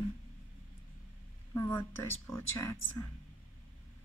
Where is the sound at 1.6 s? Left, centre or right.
Centre.